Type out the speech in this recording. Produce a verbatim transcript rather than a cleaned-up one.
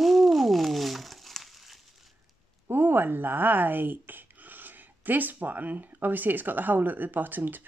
Ooh. Ooh, I like this one. Obviously, it's got the hole at the bottom to